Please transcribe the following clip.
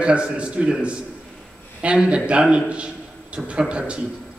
Workers and students, and the damage to property.